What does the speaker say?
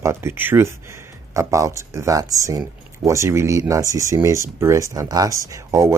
About the truth about that scene. Was it really Nancy Isime's breast and ass, or